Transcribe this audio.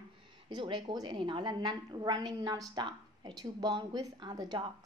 Ví dụ đây cô sẽ thể nói là running non-stop to bond with other dogs.